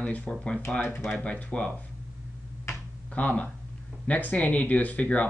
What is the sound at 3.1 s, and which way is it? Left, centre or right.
Speech, left.